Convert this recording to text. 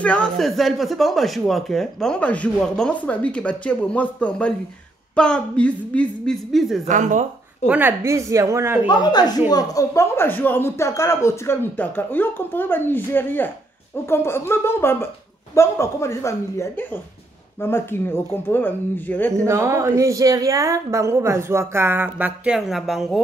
Différence ezali parce que bango bajouaka, bango bajouaka, bango so babiki batie boye mwa stombali pa bis bis bis bis ezali. Ambo mpona bis yango na. Bango bajouaka, bango bajouaka mutakala, botikali mutakala. Oyo compare Banigeria, mais bango bakoma déjà bamilliardaire. Mama Kimi, ocompare Banigeria te? Non, Nigeria bango bazwaka baacteur na bango.